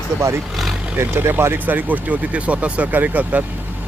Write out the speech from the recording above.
बारीक त्यांच्या त्या बारीक सारीक गोष्टीवरती ते स्वतः सहकार्य करतात.